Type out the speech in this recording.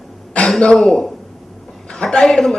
ನಾವು ಹಠ ಹಿಡಿದು.